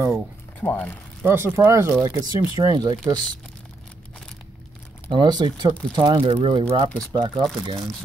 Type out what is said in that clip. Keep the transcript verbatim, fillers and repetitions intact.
Come on. But I was surprised though, like it seems strange, like this, unless they took the time to really wrap this back up again.